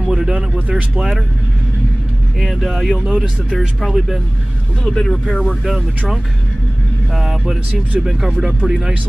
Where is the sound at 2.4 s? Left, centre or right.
Centre.